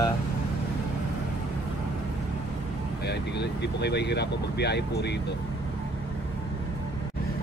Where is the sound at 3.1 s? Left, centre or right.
Left.